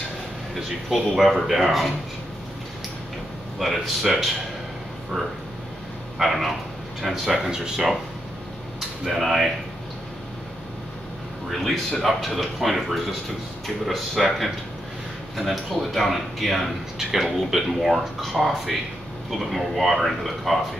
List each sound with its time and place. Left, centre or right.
0.6 s speech: centre
3.5 s speech: centre
6.1 s speech: centre
7.4 s speech: centre
9.0 s speech: centre
12.0 s speech: centre